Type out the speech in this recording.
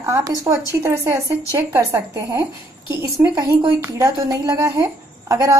आप इसको अच्छी तरह से ऐसे चेक कर सकते हैं कि इसमें कहीं कोई कीड़ा तो नहीं लगा है। अगर